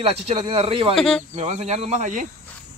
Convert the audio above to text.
La chicha la tiene arriba y me va a enseñar nomás allí.